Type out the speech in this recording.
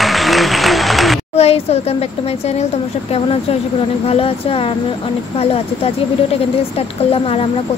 Guys, welcome back to my channel. তোমরা সব কেমন আছো? আশা করি অনেক ভালো আছো, আর আমি অনেক ভালো আছি। তো আজকে ভিডিওটা এখান থেকে স্টার্ট করলাম। আর আমরা